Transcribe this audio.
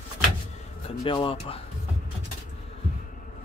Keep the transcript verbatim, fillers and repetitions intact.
Când beau apă.